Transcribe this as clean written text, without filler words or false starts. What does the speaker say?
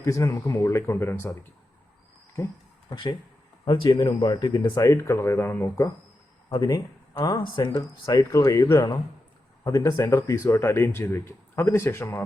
പീസിനെ നമുക്ക് മുകളിലേക്ക് കൊണ്ടുവരാൻ സാധിക്കും. ഓക്കെ, പക്ഷേ അത് ചെയ്യുന്നതിന് മുമ്പായിട്ട് ഇതിന്റെ സൈഡ് കളർ ഏതാണെന്ന് നോക്കുക. അതിനെ ആ centre side colour ഏതാണോ അതിന്റെ സെൻറ്റർ പീസുമായിട്ട് അലൈൻ ചെയ്ത് വെക്കും. അതിനുശേഷം.